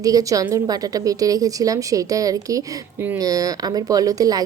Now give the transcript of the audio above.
এদিকে চন্দন বাটাটা বেটে রেখেছিলাম, সেইটাই আর কি আমের পল্লতে।